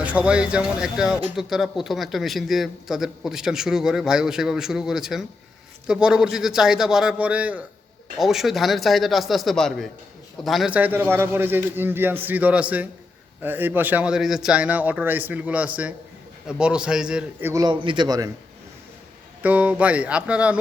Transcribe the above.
সবাই যেমন একটা উদ্যোক্তারা প্রথম একটা মেশিন দিয়ে তাদের প্রতিষ্ঠান শুরু করে, ভাইও সেভাবে শুরু করেছেন। তো পরবর্তীতে চাহিদা বাড়ার পরে অবশ্যই ধানের চাহিদাটা আস্তে আস্তে বাড়বে। তো ধানের চাহিদাটা বাড়ার পরে যে ইন্ডিয়ান শ্রীধর আছে, এই পাশে আমাদের এই যে China auto rice মিলগুলো আছে বড় সাইজের, এগুলোও নিতে পারেন। তো ভাই আপনারা।